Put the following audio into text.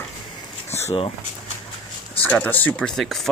So it's got the super thick